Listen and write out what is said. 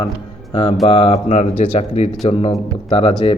বা আপনার যে চাকরির জন্য তারা যে।